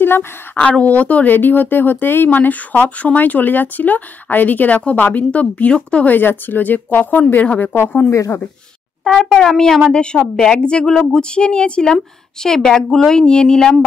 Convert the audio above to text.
আর ও তো রেডি হতে হতেই মানে সব সময় চলে যাচ্ছিল। আর এদিকে দেখো বাবিন তো বিরক্ত হয়ে যাচ্ছিল যে কখন বের হবে, কখন বের হবে। তারপর আমি আমাদের সব ব্যাগ যেগুলো গুছিয়ে নিয়েছিলাম সেই ব্যাগগুলোই নিয়ে নিলাম।